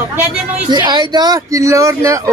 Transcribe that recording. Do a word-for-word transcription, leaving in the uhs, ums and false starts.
Pwede mo Si Aida, si Lorna.